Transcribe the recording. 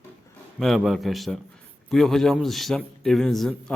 Merhaba arkadaşlar. Bu yapacağımız işlem evinizin